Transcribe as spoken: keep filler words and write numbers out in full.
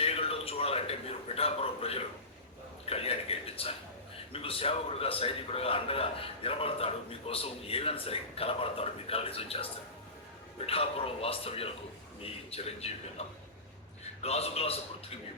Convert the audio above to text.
చేయగలడో చూడాలంటే మీరు పిఠాపురం ప్రజలు కళ్యాణ్ గెలిపించాలి. మీకు సేవకుడుగా, సైనికుడుగా అండగా నిలబడతాడు. మీకోసం ఏమైనా సరే కలపడతాడు, మీ కల నిజం చేస్తాడు. పిఠాపురం వాస్తవ్యులకు మీ చిరంజీవి విన్నపం. గాజు గ్లాసు గుర్తుకి మీ.